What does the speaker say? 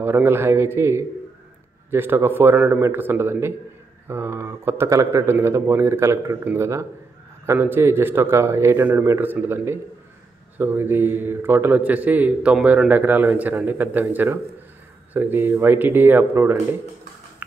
వరంగల్ హైవేకి జస్ట్ ఒక 400 మీటర్స్ ఉంటుందండి. కొత్త కలెక్టరేట్ ఉంది కదా, భువనగిరి కలెక్టరేట్ ఉంది కదా, అక్కడ నుంచి జస్ట్ ఒక 800 మీటర్స్ ఉంటుందండి. సో ఇది టోటల్ వచ్చేసి 92 ఎకరాల వెంచర్ అండి, పెద్ద వెంచరు. సో ఇది YTDA approved అండి.